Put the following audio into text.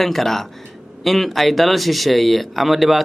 Karaa in ay dalal shisheeye ama dhibaato.